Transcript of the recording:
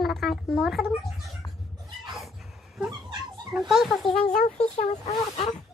Maar dat ga ik morgen doen. Mijn tegels die zijn zo vies, jongens. Oh, wat erg.